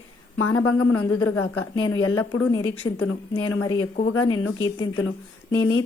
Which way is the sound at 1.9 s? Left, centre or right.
Left.